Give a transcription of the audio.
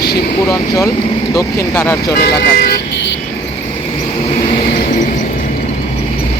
শিবপুর অঞ্চল, দক্ষিণ কারারচর এলাকাতে।